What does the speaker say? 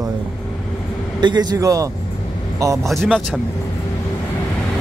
이게 지금 마지막 차입니다.